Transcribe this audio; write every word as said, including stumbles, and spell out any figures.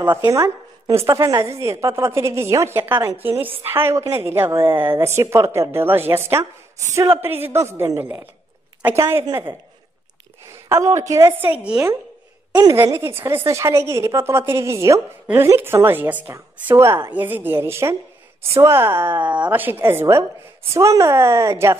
La finale مصطفى معزوز ديال plateau la télévision كيقارن كيني استحا وكنا ديال the supporter de la J S K sous la présidence de ملال هكا مثلا. Alors que اساكي امذن اللي تيتخلص شحال هاكي ديال plateau la télévision ذوثنيك تفن la J S K، سواء يزيد ياريشان، سواء رشيد ازواو، سواء. جعفر.